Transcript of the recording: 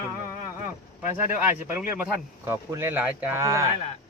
เอาไปซะเดี๋ยวอ้ายสิไปโรงเรียนมาท่าน ขอบคุณหลายๆจ้า ขอบคุณหลายๆล่ะ